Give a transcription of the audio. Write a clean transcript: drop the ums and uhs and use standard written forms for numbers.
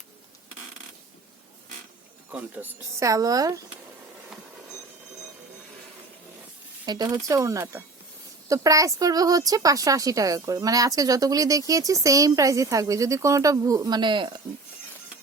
Contrast. Salwar, এটা হচ্ছে ওড়নাটা। তো প্রাইস পড়বে হচ্ছে 580 টাকা করে। মানে আজকে যতগুলি দেখিয়েছি সেম প্রাইসই থাকবে। যদি কোনোটা মানে।